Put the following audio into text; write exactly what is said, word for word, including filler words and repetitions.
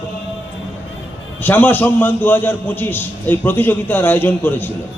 শ্যামা সম্মান দু হাজার পঁচিশ এই প্রতিযোগিতার আয়োজন করেছিল।